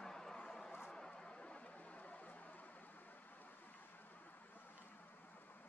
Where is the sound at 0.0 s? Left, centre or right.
Centre; by 2.3 s left.